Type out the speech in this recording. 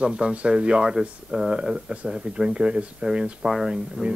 Sometimes say the artist as a heavy drinker is very inspiring. I mean,